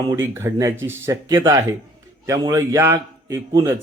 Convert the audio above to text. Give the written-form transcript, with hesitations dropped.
घडामोडी घडण्याची शक्यता आहे. त्यामुळे या एकूणच.